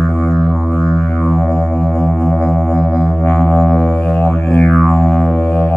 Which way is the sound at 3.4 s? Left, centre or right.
Centre.